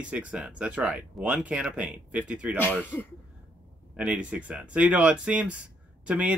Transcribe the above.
That's right. One can of paint, $53.86. So, you know, it seems to me